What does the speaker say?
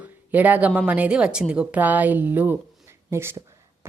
ఎడాగమం అనేది వచ్చింది, ప్రాయిల్లు. నెక్స్ట్.